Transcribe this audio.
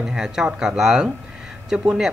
ញ្ហាចោទកើតឡើងចំពោះអ្នក។